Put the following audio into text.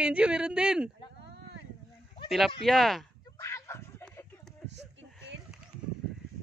Kenji, meron din. Tilapia.